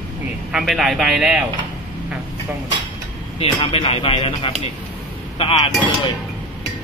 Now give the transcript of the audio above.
นี่ทำไปหลายใบแล้ว ต้อง นี่ทำไปหลายใบแล้วนะครับนี่ สะอาดหมดเลย